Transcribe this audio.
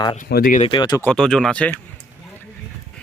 আর ওইদিকে দেখতে পাচ্ছ কতজন আছে।